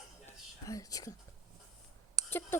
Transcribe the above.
Hayır, çıkak. Çıktık.